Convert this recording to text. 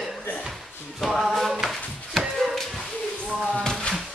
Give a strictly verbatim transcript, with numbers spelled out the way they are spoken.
One, two, one.